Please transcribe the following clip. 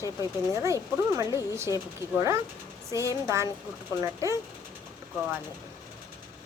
Shape అయిపోయింది కదా. ఇప్పుడు మళ్ళీ ఈ షేప్కి కూడా సేమ్ దానికి కుట్టుకున్నట్టే కుట్టుకోవాలి.